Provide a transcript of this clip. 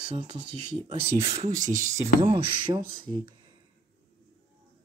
S'intensifie. Ah, c'est flou, c'est vraiment chiant. C'est.